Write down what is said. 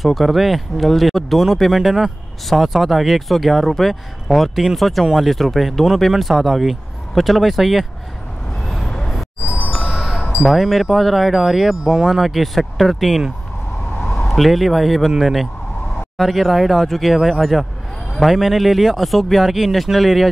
Show कर दे जल्दी। तो दोनों पेमेंट है ना साथ साथ आ गई, 111 रुपये और 344 रुपये, दोनों पेमेंट साथ आ गई। तो चलो भाई सही है। भाई मेरे पास राइड आ रही है बवाना की, सेक्टर 3 ले ली भाई ये बंदे ने। यार की राइड आ चुकी है भाई, आजा भाई। मैंने ले लिया अशोक विहार की इंडस्ट्रियल एरिया।